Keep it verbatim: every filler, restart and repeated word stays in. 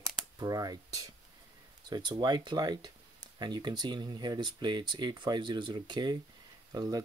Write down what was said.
Bright. So it's a white light, and you can see in here display it's eight five zero zero K. Uh, let's